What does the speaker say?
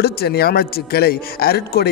கொடுத்த நியமத்துக்களை அருட்கொடை.